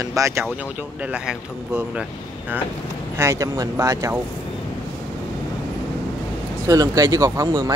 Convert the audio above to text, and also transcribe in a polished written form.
Ba chậu nha cô chú, đây là hàng thuần vườn rồi. Đó, 200.000 ba chậu. Số lượng cây chỉ còn khoảng mười mấy.